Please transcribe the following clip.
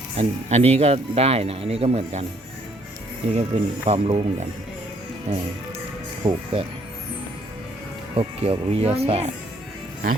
อันนี้ก็ได้นะ อันนี้ก็เหมือนกัน นี่ก็เป็นความรู้เหมือนกัน เออ ถูกด้วย พวกเกี่ยวกับวิทยาศาสตร์ ฮะ